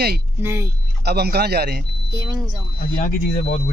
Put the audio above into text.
नहीं। अब हम कहाँ जा रहे हैं? Gaming zone. यहाँ की चीज़ें बहुत।